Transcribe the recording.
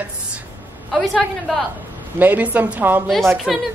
Are we talking about maybe some tumbling, like some